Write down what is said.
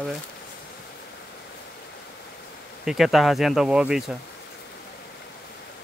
¿Y qué estás haciendo vos, bicha?